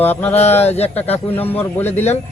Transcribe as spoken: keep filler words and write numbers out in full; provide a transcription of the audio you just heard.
আপনারা যে একটা কাকুর নম্বর বলে দিলেন।